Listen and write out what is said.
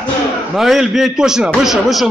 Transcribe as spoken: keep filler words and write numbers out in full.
Наиль, бей точно. Выше, выше.